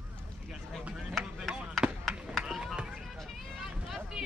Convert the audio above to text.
You guys can turn into a base runner. A lot of confidence.